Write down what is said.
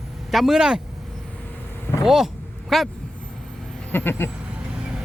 จับมือหน่อย โอ้ครับ